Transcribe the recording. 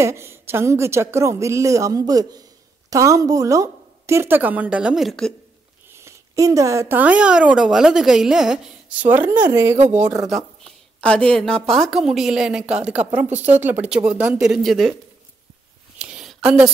சங்கு சக்கரம் வில்லு அம்பு தாம்பூலம் தீர்த்த கமண்டலம் இருக்குது. இந்த தாயாரோட வலது கையில் ஸ்வர்ண ரேகை ஓடுறதாம். அது நான் பார்க்க முடியல எனக்கு, அதுக்கப்புறம் புஸ்தகத்தில் படித்த போது தான் தெரிஞ்சது. அந்த